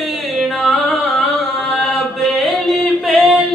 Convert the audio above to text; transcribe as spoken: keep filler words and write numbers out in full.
बेली बेली।